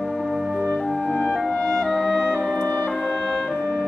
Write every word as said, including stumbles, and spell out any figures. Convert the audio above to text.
(no speech)